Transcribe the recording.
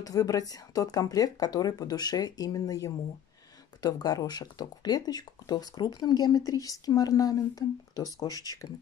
Выбрать тот комплект, который по душе именно ему. Кто в горошек, кто в клеточку, кто с крупным геометрическим орнаментом, кто с кошечками.